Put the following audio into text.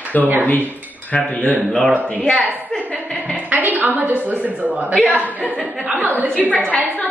So we have to learn a lot of things. Yes. I think Amma just listens a lot. That's Yeah. Amma listens. She pretends not.